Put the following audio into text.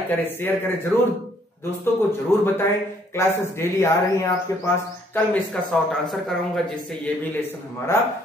करें, शेयर करें, जरूर दोस्तों को जरूर बताएं। क्लासेस डेली आ रही हैं आपके पास। कल मैं इसका शॉर्ट आंसर कराऊंगा, जिससे ये भी लेसन हमारा।